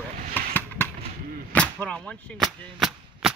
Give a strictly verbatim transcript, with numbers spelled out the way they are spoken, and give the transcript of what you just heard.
Put on one shingle, James.